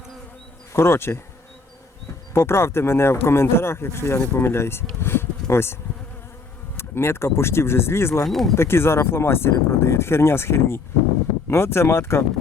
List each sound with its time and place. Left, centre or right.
0.7 s speech: left
2.3 s speech: left
6.7 s speech: left
8.2 s speech: centre
8.5 s speech: left